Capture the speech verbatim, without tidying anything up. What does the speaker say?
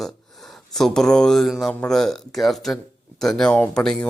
Super ഓവറിൽ നമ്മുടെ captain തന്നെ ഓപ്പണിംഗ്.